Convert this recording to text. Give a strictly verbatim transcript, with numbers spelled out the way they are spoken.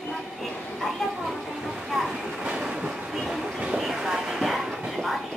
ましてありがとうございました。 We will soon be arriving at Shimaji.